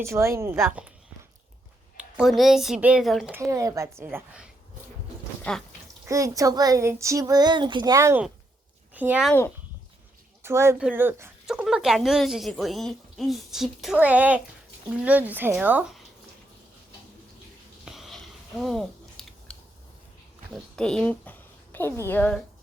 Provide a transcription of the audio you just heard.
주원입니다. 오늘 집에서 촬영해봤습니다. 아, 저번에 집은 그냥 좋아요 별로 조금밖에 안 눌러주시고 이 집2에 눌러주세요. 그때 임페리얼.